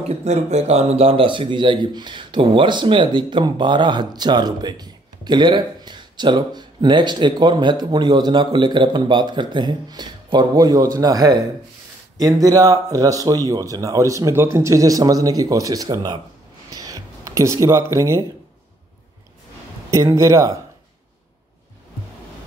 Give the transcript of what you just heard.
कितने रुपए का अनुदान राशि दी जाएगी? तो वर्ष में अधिकतम 12,000 रुपए की। क्लियर है? चलो नेक्स्ट एक और महत्वपूर्ण योजना को लेकर अपन बात करते हैं, और वो योजना है इंदिरा रसोई योजना। और इसमें दो तीन चीजें समझने की कोशिश करना आप। किसकी बात करेंगे? इंदिरा।